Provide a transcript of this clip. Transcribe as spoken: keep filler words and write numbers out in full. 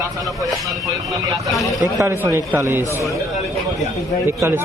એકતાલીસો ને એકતાલીસ, એકતાલીસ.